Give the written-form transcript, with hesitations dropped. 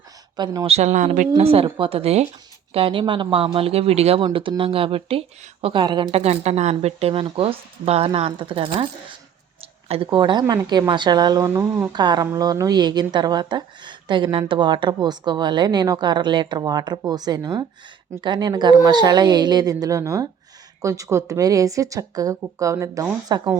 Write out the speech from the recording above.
10 నిమిషాలు నానబెట్టినా సరిపోతుంది. కానీ మనం మామూలుగా విడిగా వండుతున్నాం కాబట్టి ఒక అరగంట గంట నానబెట్టామనుకో బాగా నానుతుంది కదా. అది కూడా మనకి మసాలాలోను కారంలోను వేగిన తర్వాత తగినంత వాటర్ పోసుకోవాలి. నేను ఒక అర లీటర్ వాటర్ పోసాను. ఇంకా నేను గరం మసాలా వేయలేదు ఇందులోను. కొంచెం కొత్తిమీర వేసి చక్కగా కుక్ అవనిద్దాం. సగం.